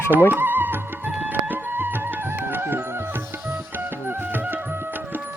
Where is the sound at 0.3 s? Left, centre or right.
Right.